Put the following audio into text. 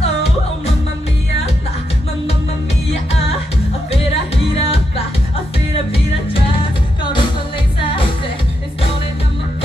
Oh, mamma mia, mamma mia, I feel a heat up, I feel a beat of dress. Got the lace. It's calling.